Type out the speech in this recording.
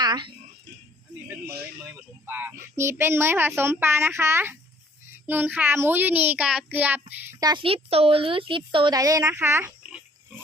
อันนี้เป็นเหมยเหมยผสมปลา นี่เป็นเมยผสมปลานะคะ นูนขาหมูอยู่นี่ก็เกือบจะ10ตัวหรือ10ตัวได้เลยนะคะ